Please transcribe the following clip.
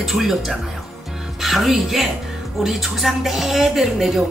졸렵잖아요. 바로 이게 우리 조상 대대로 내려온.